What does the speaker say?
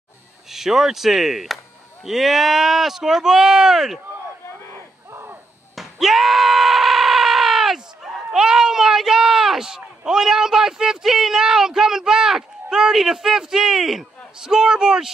Shortsy. Yeah, scoreboard! Yes! Oh my gosh! Only down by 15 now. I'm coming back. 30-15. Scoreboard.